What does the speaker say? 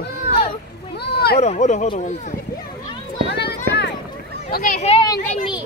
Hold on, hold on, hold on. One second. One at a time. Okay, her and then me.